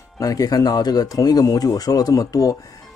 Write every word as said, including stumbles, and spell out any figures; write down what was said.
那你可以看到这个同一个模具我收了这么多。